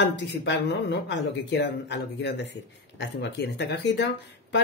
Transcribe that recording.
Anticiparnos, ¿no?, a lo que quieran decir. Las tengo aquí en esta cajita.